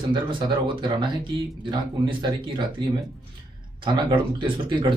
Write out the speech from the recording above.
संदर्भ में सदर अवगत कराना है कि दिनांक 19 तारीख की रात्रि में थाना गढ़मुक्तेश्वर के गढ़